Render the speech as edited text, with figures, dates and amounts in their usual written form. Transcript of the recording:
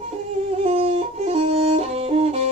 (no speech)